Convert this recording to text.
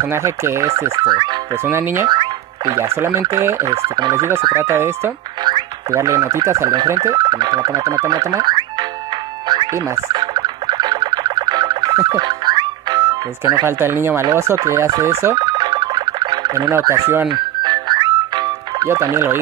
Personaje que es pues una niña. Y ya solamente, como les digo, se trata de esto. Pegarle notitas al de enfrente. Toma, toma, toma, toma, toma, toma. Y más. Es que no falta el niño maloso que hace eso. En una ocasión yo también lo hice.